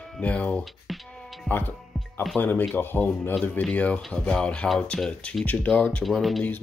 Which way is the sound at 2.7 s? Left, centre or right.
Left.